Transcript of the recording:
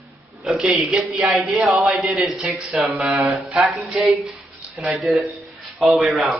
Okay, you get the idea. All I did is take some packing tape and I did it all the way around.